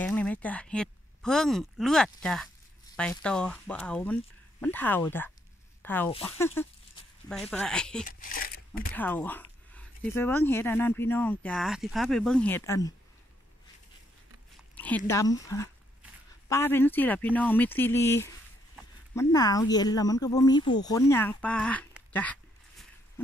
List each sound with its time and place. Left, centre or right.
0.0 s speech: centre
8.0 s a sound: left
8.9 s speech: centre
14.8 s speech: centre